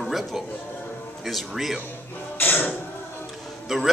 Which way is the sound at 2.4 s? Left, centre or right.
Left.